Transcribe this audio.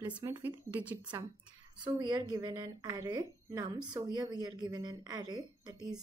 Placement with Digitsum. So we are given an array num. So here we are given an array, that is